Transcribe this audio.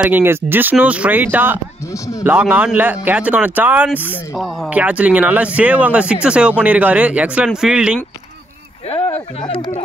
இங்கே ஜிஷ்ணு ஸ்ட்ரைட்டாக லாங் ஆனில் கேட்சுக்கான சான்ஸ். கேட்சில் இங்கே நல்லா சேவ், அங்கே 6 சேவ் பண்ணியிருக்காரு. Excellent fielding.